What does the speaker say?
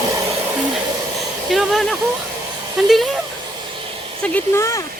Ay, kinabahan ako. Ang dilim. Sa gitna.